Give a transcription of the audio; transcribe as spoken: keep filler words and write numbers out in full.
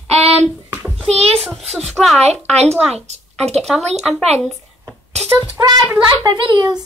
Um, please subscribe and like, and get family and friends to subscribe and like my videos.